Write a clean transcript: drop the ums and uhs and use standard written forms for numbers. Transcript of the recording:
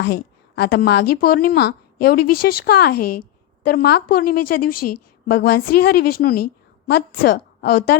आहे. आता माघी पौर्णिमा एवढी विशेष का आहे? तर माघ पौर्णिमेच्या दिवशी भगवान श्रीहरी विष्णूंनी मत्स्य अवतार.